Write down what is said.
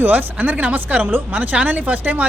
Viewers అందరికీ నమస్కారములు. మన ఛానల్ని ఫస్ట్ టైం.